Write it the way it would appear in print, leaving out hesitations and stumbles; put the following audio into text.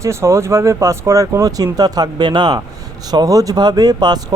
সহজভাবে পাস করার কোনো চিন্তা থাকবে না। সহজভাবে পাস।